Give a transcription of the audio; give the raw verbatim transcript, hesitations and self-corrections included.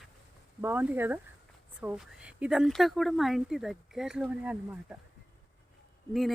బాగుంది కదా. సో ఇదంతా కూడా మా ఇంటి దగ్గరలోనే అన్నమాట. నేను.